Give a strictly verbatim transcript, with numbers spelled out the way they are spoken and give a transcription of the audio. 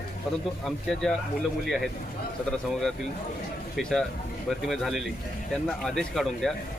परंतु आमच्या ज्या मुलं मुली आहेत सतरा समूहातील पेशा भरतीमध्ये झालेली, त्यांना आदेश काढून द्या.